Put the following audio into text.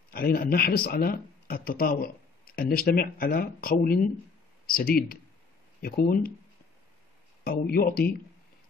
علينا أن نحرص على التطاوع، أن نجتمع على قول سديد يكون أو يعطي.